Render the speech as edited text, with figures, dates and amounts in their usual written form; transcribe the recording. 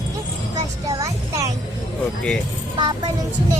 First of all, thank you. Okay. పాప నుంచి.